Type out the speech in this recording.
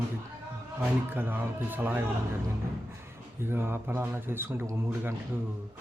ఆయనకి కాదు ఆమెకి సలహా ఇవ్వడం జరిగింది. ఇక ఆ పని అలా చేసుకుంటే ఒక 3 గంటలు.